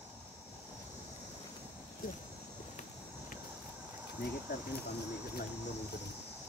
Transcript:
මේකෙත් අර තියෙන කන්ද මේකට නගින්න ඕනේ උඩට.